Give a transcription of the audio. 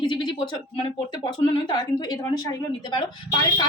হিজিবিজি মানে পরতে পছন্দ নয়, তারা কিন্তু এই ধরনের শাড়িগুলো নিতে পারো। পাড়ের কাজ।